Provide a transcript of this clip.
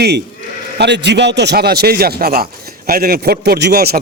আরে জিবাও তো সাদা, সেই যা সাদা। এই দেখেন ফটফট জিবাও সাদা।